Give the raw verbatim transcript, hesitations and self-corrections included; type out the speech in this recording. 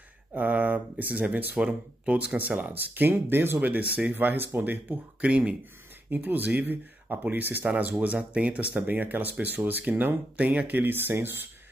Ah, esses eventos foram todos cancelados. Quem desobedecer vai responder por crime. Inclusive, a polícia está nas ruas atentas também àquelas pessoas que não têm aquele senso.